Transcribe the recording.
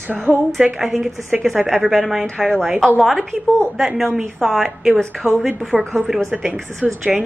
So sick. I think it's the sickest I've ever been in my entire life. A lot of people that know me thought it was COVID before COVID was a thing, because this was